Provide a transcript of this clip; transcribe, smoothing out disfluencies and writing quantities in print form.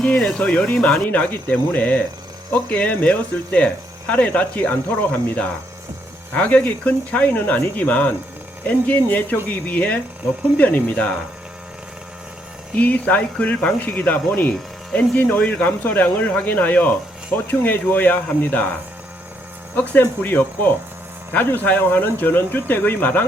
엔진에서 열이 많이 나기 때문에 어깨에 메었을 때 팔에 닿지 않도록 합니다. 가격이 큰 차이는 아니지만 엔진 예초기에 비해 높은 편입니다. 이 사이클 방식이다 보니 엔진 오일 감소량을 확인하여 보충해 주어야 합니다. 억센풀이 없고 자주 사용하는 전원주택의 마당.